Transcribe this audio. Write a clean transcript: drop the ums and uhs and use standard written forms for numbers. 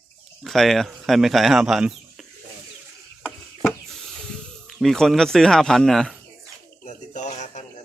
ใครอะใครไม่ขาย5,000มีคนเขาซื้อ5,000นะ น่ะติดต่อ5,000